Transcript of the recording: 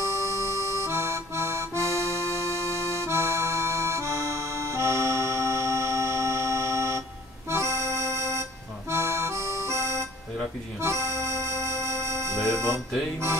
Ó. Rapidinho. Levantei-me.